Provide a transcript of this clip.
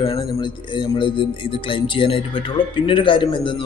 വേണം നമ്മളിത് ക്ലെയിം ചെയ്യാനായിട്ട് പറ്റുള്ളൂ. പിന്നൊരു കാര്യം എന്തെന്ന്